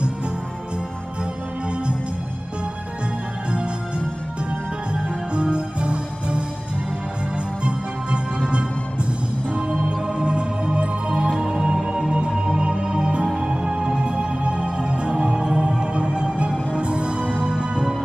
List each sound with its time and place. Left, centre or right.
4.5 s music: right
11.2 s music: right